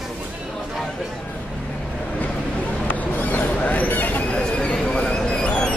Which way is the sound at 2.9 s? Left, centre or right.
Left.